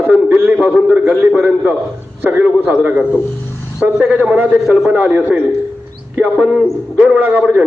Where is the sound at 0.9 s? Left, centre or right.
Right.